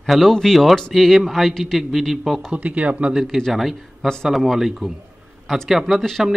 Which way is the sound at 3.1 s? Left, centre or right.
Centre.